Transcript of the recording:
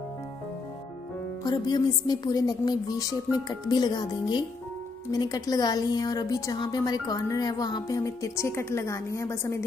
और अभी हम इसमें पूरे नेक में वी शेप में कट भी लगा देंगे। मैंने कट लगा लिए हैं और अभी जहाँ पे हमारे कॉर्नर है वहाँ पे हमें तिरछे कट लगाने हैं। बस हमें।